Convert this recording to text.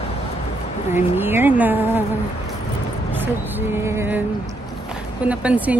I'm here na sa gym. Kung napansin